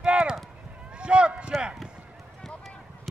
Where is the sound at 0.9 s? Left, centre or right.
Right.